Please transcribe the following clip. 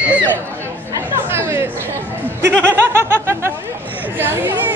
I thought I was.